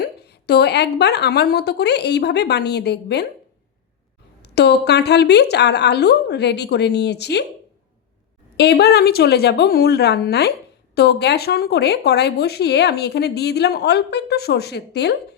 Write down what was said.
তো একবার আমার মতো করে এইভাবে বানিয়ে দেখবেন। তো কাঁঠাল বীজ আর আলু রেডি করে নিয়েছি। এবার আমি চলে যাব মূল রান্নায়। তো গ্যাস অন করে কড়াই বসিয়ে আমি এখানে দিয়ে দিলাম অল্প একটু সর্ষের তেল।